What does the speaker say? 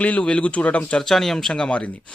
వెలుగు చూడటం చర్చనీయాంశంగా మారింది.